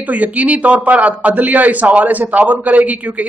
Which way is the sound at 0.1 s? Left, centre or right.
Right.